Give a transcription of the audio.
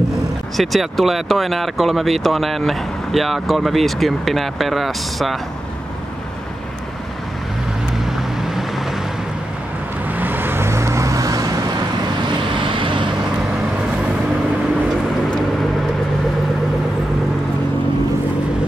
Sitten sieltä tulee toinen R35 ja 350 perässä.